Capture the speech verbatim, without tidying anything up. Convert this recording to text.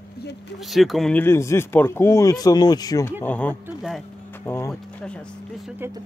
Все, кому не лень, здесь паркуются ночью. Ага. Вот туда. Ага. Вот, пожалуйста. То есть вот это.